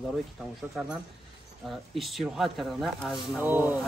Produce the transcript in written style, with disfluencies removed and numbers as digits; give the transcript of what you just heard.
Барое ки тамошо кардан, истироҳат кардан аз навор.